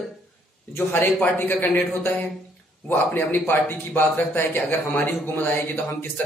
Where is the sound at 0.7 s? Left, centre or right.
Left.